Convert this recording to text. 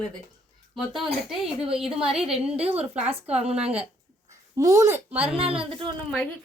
மொத்தம் வந்துட்டு இது மாதிரி 2 ஒரு ஃப்ளாஸ்க் வாங்கினாங்க. 3 மறுநாள் வந்துட்டு ஒன்று மகி.